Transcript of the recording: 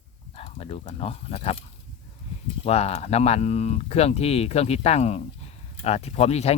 มาดูกันเนาะนะครับ ว่าน้ำมันเครื่องที่ตั้ง ที่พร้อมที่ใช้